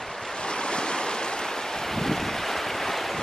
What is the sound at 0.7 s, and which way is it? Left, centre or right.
Waves, left.